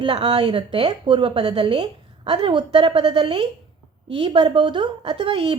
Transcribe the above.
ಇಲ್ಲ ಆ ಇರುತ್ತೆ ಪೂರ್ವ ಪದದಲ್ಲಿ. ಆದರೆ ಉತ್ತರ ಪದದಲ್ಲಿ ಈ ಬರ್ಬೋದು ಅಥವಾ ಈ.